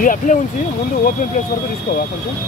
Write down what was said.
ఇది అట్లే ఉంచి ముందు ఓపెన్ ప్లేస్ వరకు తీసుకోవా కొంచెం.